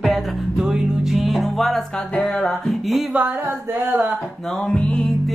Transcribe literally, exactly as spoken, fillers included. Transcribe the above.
Pedra. Tô iludindo várias cadelas e várias delas não me.